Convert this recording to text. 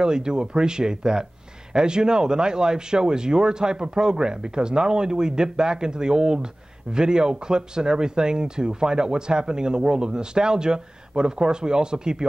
Really do appreciate that. As you know, the Nightlife Show is your type of program because not only do we dip back into the old video clips and everything to find out what's happening in the world of nostalgia, but of course we also keep you